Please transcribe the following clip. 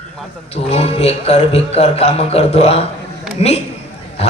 तू बेकार बेकार काम करतो हा. मी.